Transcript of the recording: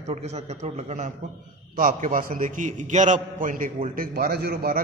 Cathode के साथ cathode लगाना है आपको, तो आपके पास में देखिए 11.1 वोल्टेज 12012।